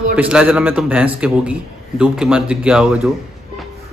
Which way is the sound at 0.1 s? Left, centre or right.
Centre.